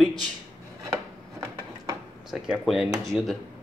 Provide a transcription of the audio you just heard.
Isso aqui é a colher medida.